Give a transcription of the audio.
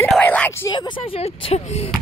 Nobody likes you besides your.